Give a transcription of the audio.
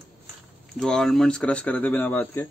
जो almonds crush करे थे बिना बात के।